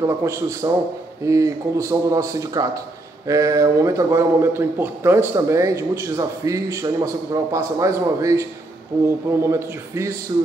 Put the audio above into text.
Pela constituição e condução do nosso sindicato. O momento agora é um momento importante também, de muitos desafios. A animação cultural passa mais uma vez por um momento difícil.